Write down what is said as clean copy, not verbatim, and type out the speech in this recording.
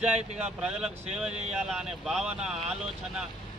నిజాయితీగా ప్రజలకు సేవ చేయాలా అనే భావన, ఆలోచన.